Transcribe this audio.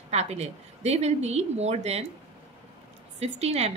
Papillae. They will be more than 15 mm.